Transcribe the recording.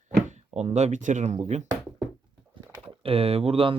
Onu da bitiririm bugün. Buradan.